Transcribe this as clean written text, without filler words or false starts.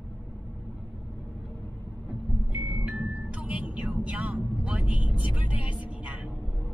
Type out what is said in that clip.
통행료 0원이 지불되었습니다.